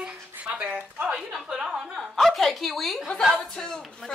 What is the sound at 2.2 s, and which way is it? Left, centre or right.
A woman's voice, centre.